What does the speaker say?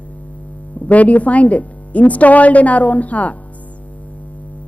Where do you find it? Installed in our own hearts.